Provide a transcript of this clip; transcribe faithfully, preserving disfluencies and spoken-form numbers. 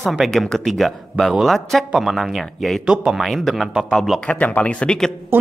Sampai game ketiga, barulah cek pemenangnya, yaitu pemain dengan total blockhead yang paling sedikit.